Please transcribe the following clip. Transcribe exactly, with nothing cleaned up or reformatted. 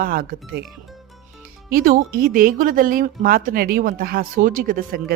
ಆಗುತ್ತೆ. ಇದು ಈ ದೇಗುಲದಲ್ಲಿ ಮಾತ್ರ ನಡೆಯುವಂತಹ ಸೋಜಿಗದ ಸಂಗತಿ.